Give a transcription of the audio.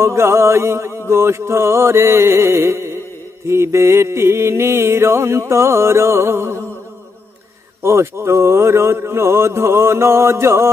ଗାଈ ଗୋଷ୍ଠରେ ଥିବେଟି ନିରନ୍ତର। ଅଷ୍ଟରତ୍ନ ଧନ।